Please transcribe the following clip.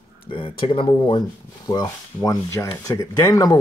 Ticket number one, well, one giant ticket. Game number